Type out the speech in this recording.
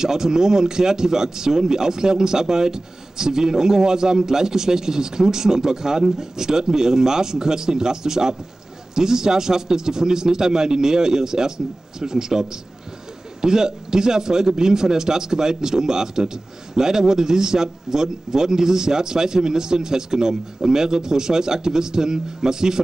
Autonome und kreative Aktionen wie Aufklärungsarbeit, zivilen Ungehorsam, gleichgeschlechtliches Knutschen und Blockaden störten wir ihren Marsch und kürzten ihn drastisch ab. Dieses Jahr schafften es die Fundis nicht einmal in die Nähe ihres ersten Zwischenstopps. Diese Erfolge blieben von der Staatsgewalt nicht unbeachtet. Leider wurden dieses Jahr zwei Feministinnen festgenommen und mehrere Pro-Choice-Aktivistinnen massiv von